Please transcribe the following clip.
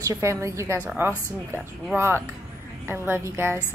Your family, you guys are awesome. You guys rock. I love you guys.